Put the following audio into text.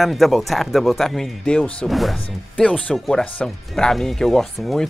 Double Tap, Double Tap, me dê o seu coração, dê o seu coração pra mim, que eu gosto muito.